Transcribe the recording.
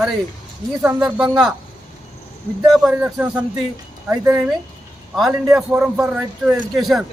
మరి ఈ సందర్భంగా విద్యా పరిరక్షణ సమితి అయితేనేమి, All India Forum for Right to Education.